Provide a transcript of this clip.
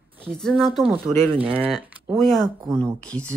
絆とも取れるね。親子の絆。